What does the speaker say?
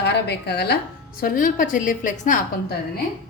ಖಾರ ಬೇಕಾಗಲ್ಲ, ಸ್ವಲ್ಪ ಚಿಲ್ಲಿ ಫ್ಲೇಕ್ಸ್ನ ಹಾಕ್ಕೊತಾ ಇದ್ದೀನಿ.